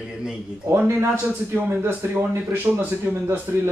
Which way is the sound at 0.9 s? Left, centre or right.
Right.